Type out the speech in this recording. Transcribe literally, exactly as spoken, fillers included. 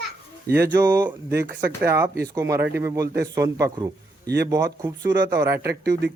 ये जो देख सकते हैं आप, इसको मराठी में बोलते हैं सोनपाखरू। ये बहुत खूबसूरत और अट्रैक्टिव दिख।